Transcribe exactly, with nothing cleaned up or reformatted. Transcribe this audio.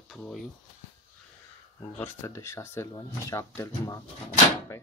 Puroiu, în vârstă de șase luni, șapte luni aproape.